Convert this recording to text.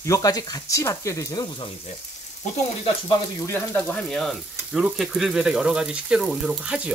이것까지 같이 받게 되시는 구성이세요. 보통 우리가 주방에서 요리를 한다고 하면 이렇게 그릴 위에다 여러 가지 식재료를 얹어놓고 하지요.